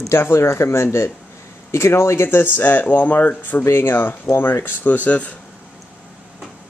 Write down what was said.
Definitely recommend it. You can only get this at Walmart for being a Walmart exclusive.